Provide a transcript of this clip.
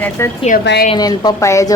તથ્યભાઈ અને એના પપ્પાએ જો.